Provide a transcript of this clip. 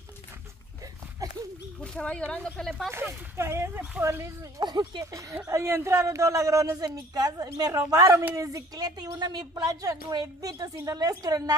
¿Por qué va llorando? ¿Qué le pasa? Cállese, policía, que ahí entraron dos ladrones en mi casa y me robaron mi bicicleta y una mi plancha nuevita sin darle estrenar.